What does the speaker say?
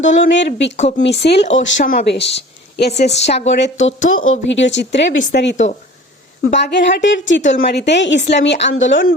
আন্দোলনের বিক্ষোভ মিছিল ও সমাবেশ। এস সাগরের তথ্য ও ভিডিও চিত্রে বিস্তারিত। বাগেরহাটের চিতলমারীতে ইসলামী আন্দোলন।